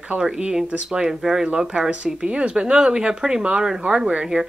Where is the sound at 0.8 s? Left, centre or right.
Centre.